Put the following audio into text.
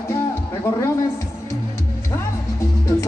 Acá, de Gorriones.